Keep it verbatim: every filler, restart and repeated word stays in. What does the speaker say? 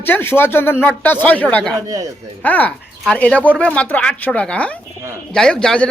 সোয়া চন্দন নটটা ছয়শো টাকা। নিয়ে গেছে। হ্যাঁ, আর এটা পড়বে মাত্র আটশো টাকা। হ্যাঁ, যাই হোক, যার যেটা।